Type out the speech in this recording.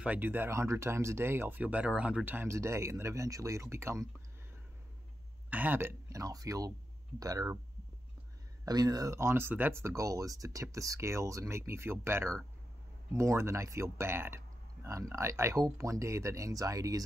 If I do that 100 times a day, I'll feel better 100 times a day, and then eventually it'll become a habit, and I'll feel better. I mean, honestly, that's the goal, is to tip the scales and make me feel better more than I feel bad. And I hope one day that anxiety is